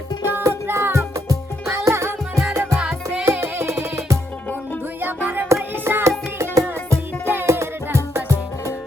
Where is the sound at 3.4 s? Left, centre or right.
Right.